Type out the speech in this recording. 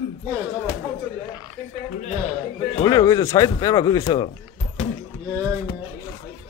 예, 잡아. 예. 원래 거기서 사이드 빼라, 거기서. 예, 예.